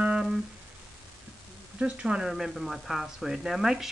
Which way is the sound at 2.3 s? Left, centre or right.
Centre.